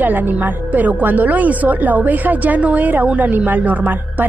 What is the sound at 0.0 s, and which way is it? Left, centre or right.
Speech, right.